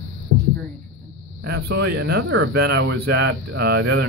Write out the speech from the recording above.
which is very interesting. Absolutely. Another event I was at the other